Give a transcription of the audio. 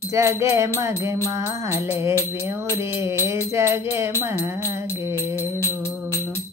जगमग महल ब्योरे जगमग हो।